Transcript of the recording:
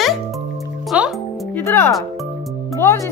어? 얘들아, 뭐하지?